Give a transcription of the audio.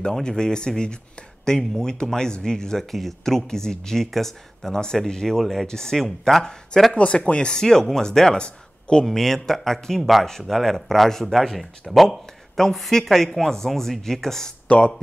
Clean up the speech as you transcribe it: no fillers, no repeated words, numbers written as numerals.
Da onde veio esse vídeo? Tem muito mais vídeos aqui de truques e dicas da nossa LG OLED C1, tá? Será que você conhecia algumas delas? Comenta aqui embaixo, galera, para ajudar a gente, tá bom? Então fica aí com as 11 dicas top.